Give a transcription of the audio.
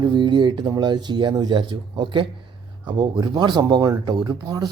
ഒരു വീഡിയോ ആയിട്ട് നമ്മളത് ചെയ്യാമെന്ന് വിചാരിച്ചു. ഓക്കെ, അപ്പോൾ ഒരുപാട് സംഭവങ്ങളുണ്ട് കേട്ടോ, ഒരുപാട്.